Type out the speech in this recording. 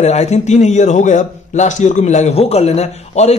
I think 3 year हो गया, अब लास्ट ईयर को मिला के वो कर लेना है। और एक